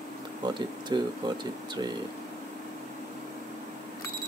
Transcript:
42, 43.